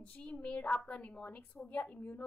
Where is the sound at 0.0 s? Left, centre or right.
Left.